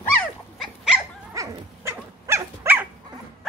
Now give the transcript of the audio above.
(no speech)